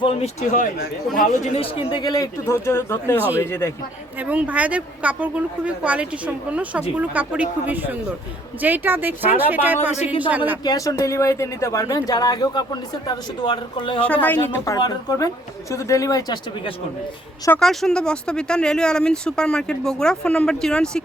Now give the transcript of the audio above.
ফল মিষ্টি হয়। তো ভালো জিনিস কিনতে গেলে একটু ধৈর্য ধরতে হবে। এই যে দেখেন। এবং ভাইয়াদের কাপড়গুলো খুবই কোয়ালিটি সম্পন্ন, সবগুলো কাপড়ই খুবই সুন্দর। যেটা দেখছেন সারা বাংলাদেশে সেটাই পাবেন কিন্তু আমাদের ইনশাআল্লাহ। ক্যাশ অন ডেলিভারিতে নিতে পারবেন। যারা আগেও কাপড় নিচ্ছেন তারা শুধু অর্ডার করলেই হবে, আর যারা সবাই নিতে পারবেন। নতুন অর্ডার করবেন শুধু ডেলিভারি চার্জটা বিকাশ করবেন। সকাল সন্ধ্যা বস্ত্রবিতান, railway Alamin super market, Bogura. Phone number 016।